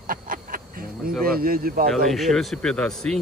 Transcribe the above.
Não tem jeito de passar o dedo. Ela encheu esse pedacinho.